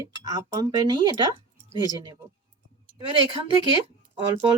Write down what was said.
আপাম প্যানেই এটা ভেজে নেব। এবার এখান থেকে অল্প অল্প।